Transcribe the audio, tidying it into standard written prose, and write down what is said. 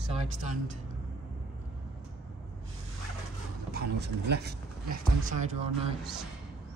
Side stand. The panels on the left hand side are all nice.